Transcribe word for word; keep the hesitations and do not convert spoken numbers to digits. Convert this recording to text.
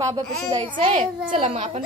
बाबापाशी जायचंय. चला मग आपण.